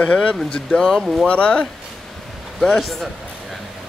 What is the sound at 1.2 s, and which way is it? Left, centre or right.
Speech, left.